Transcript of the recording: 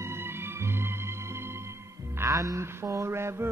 And forever.